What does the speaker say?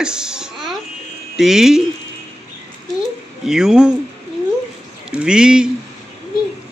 S T U V.